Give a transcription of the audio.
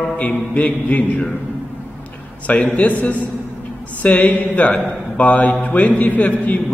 In big danger. Scientists say that by 2050.